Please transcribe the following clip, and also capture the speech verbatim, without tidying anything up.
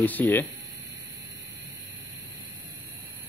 Initié.